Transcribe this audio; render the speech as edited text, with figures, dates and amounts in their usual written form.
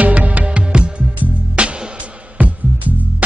(no speech)